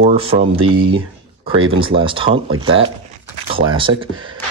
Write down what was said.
Or from the Kraven's Last Hunt, like that. Classic.